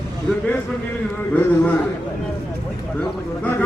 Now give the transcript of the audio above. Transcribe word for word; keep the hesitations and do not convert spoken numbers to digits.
இதை பேஸ் பண்ணி.